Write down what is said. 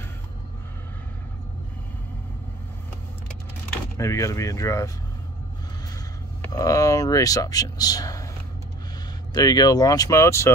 Maybe you got to be in drive. Race options. There you go, launch mode. So